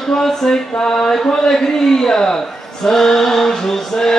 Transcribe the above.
Aceitai com alegria, São José.